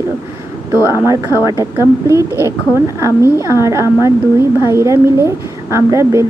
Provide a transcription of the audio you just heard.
তো আমার খাওয়াটা কমপ্লিট। এখন আমি আর আমার দুই ভাইরা মিলে আমরা।